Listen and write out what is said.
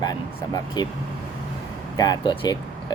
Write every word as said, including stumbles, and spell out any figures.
กันสำหรับคลิป การตรวจเช็ค